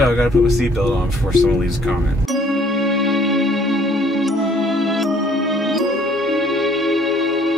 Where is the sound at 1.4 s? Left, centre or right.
Centre.